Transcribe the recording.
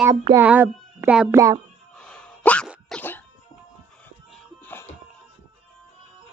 Blah, blah, blah, blah.